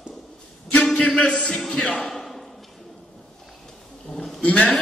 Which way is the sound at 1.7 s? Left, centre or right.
Centre.